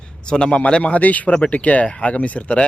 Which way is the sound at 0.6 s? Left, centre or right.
Left.